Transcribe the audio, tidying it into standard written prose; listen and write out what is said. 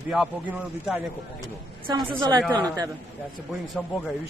Bi ja poginuo ili bi taj neko poginuo. Samo se zaleteo na tebe. Ja se bojim samo Boga i više.